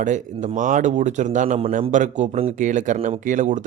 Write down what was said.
இந்த மாடு பிடிச்சிருந்தா நம்ம நம்பருக்கு கூப்பிடுங்க. கீழே நம்ம கீழே கொடுத்து.